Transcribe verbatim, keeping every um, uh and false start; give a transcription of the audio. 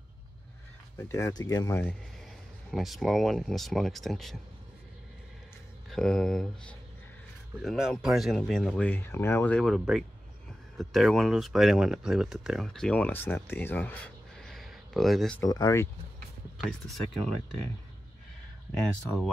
I did have to get my my small one and a small extension, cause the metal part is gonna be in the way. I mean, I was able to break the third one loose, but I didn't want to play with the third one because you don't want to snap these off. But like this, I already replaced the second one right there. And installed the